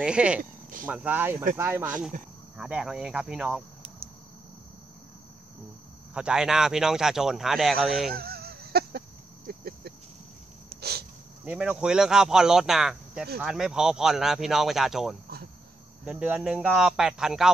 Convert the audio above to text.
นี่หมันไส้หมันไส้มัน หาแดกเอาเองครับพี่น้อง เข้าใจนะพี่น้องชาชน หาแดกเอาเอง นี่ไม่ต้องคุยเรื่องค่าผ่อนรถนะ7,000ไม่พอผ่อนนะพี่น้องประชาชน เดือนเดือนหนึ่งก็8,000